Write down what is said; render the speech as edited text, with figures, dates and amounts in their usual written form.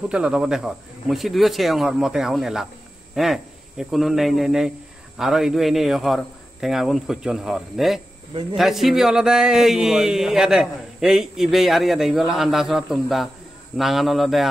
Hotelot obode hor. Mui siduyo seyong hor, mo tengagun elak. He, ekkunu nei, nei, nei. Aro idu ene hor, tengagun pocchon hor, de. Te sibe olode ei ede, ei ibe ar ede, ibe olode Andasorattun da, nangan olode.